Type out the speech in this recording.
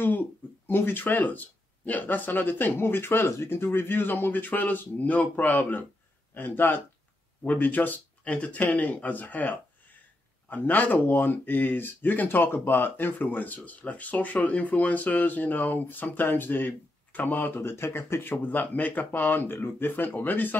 Movie trailers. Yeah, that's another thing. Movie trailers. You can do reviews on movie trailers, no problem. And that will be just entertaining as hell. Another one is you can talk about influencers, like social influencers. You know, sometimes they come out or they take a picture with that makeup on, they look different, or maybe